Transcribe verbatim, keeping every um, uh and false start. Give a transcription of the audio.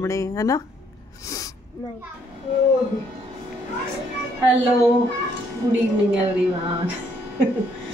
है ना? नहीं। Hello, good evening everyone.